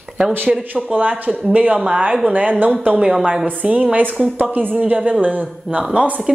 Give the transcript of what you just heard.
É um cheiro de chocolate meio amargo, né? Não tão meio amargo assim, mas com um toquezinho de avelã. Nossa, que